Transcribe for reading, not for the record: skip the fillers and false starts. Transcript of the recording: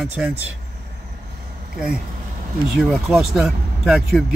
Contents. Okay, here's your cluster, Tactube.